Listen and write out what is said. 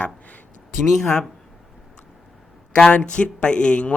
ทีนี้ครับ การคิดไปเอง